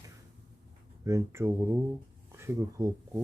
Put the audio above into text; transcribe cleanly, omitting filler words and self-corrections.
왼쪽으로 색을 그었고.